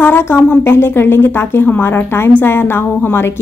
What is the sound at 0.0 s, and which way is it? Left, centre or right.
A woman's voice, left.